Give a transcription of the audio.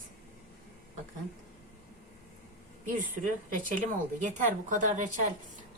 Bakın. Bir sürü reçelim oldu. Yeter bu kadar reçel.